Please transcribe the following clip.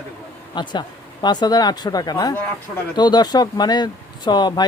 আচ্ছা, 5800 টাকা না? 5800 টাকা। তো দর্শক, মানে ভাই।